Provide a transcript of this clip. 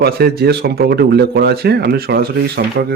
পাশে যে সম্পর্কটি উল্লেখ করা আছে, আপনি সরাসরি এই সম্পর্কে।